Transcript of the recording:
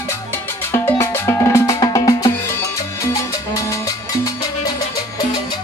(no speech)